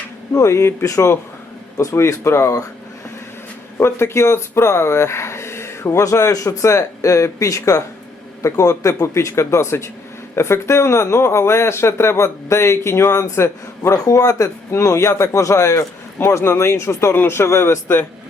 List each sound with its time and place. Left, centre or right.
0.3 s a man's voice: left
3.8 s a man's voice: left
13.9 s speech: left
14.7 s a man's voice: left